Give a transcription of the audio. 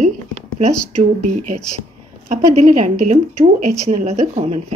Plus 2BH. അപ്പോൾ ഇതിൽ രണ്ടിലും 2H എന്നുള്ളത് കോമൺ.